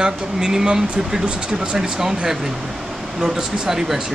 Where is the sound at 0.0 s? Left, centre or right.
Centre.